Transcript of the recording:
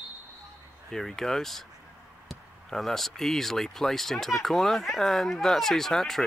Here he goes. And that's easily placed into the corner, and that's his hat-trick.